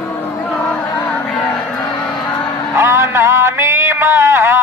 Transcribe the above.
अनामी।